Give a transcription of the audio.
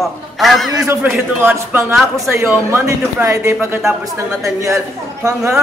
Please don't forget to watch Pangako Sa'yo, Monday to Friday, pagkatapos ng Nathaniel. Pangako!